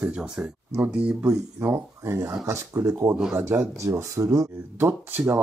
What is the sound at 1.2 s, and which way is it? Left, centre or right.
Speech, right.